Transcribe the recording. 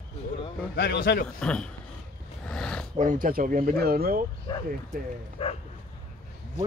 Dale, Gonzalo. Bueno, muchachos, bienvenidos de nuevo.